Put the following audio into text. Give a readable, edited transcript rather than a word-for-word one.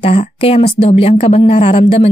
Kaya mas doble ang kabang nararamdaman.